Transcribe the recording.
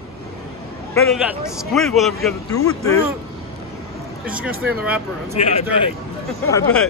Better that squid, whatever you're going to do with it. It's just going to stay in the wrapper until it gets dirty. I bet.